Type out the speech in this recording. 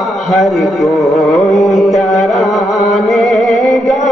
हर कोई तराने।